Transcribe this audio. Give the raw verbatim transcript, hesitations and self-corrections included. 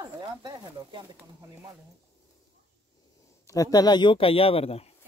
Allá déjelo, que ande con los animales. Esta es la yuca ya, ¿verdad?